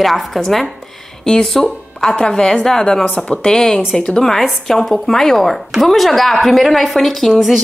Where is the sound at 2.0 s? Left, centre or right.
Centre.